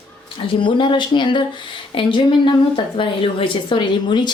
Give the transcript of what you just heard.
લીંબુના રસની અંદર એન્ઝાઇમ નામનું તત્વ રહેલું હોય છે, સોરી, લીંબુની.